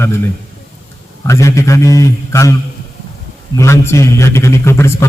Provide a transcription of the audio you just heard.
झालेलं आहे. आज या ठिकाणी काल मुलांची या ठिकाणी कबड्डी स्पर्धा.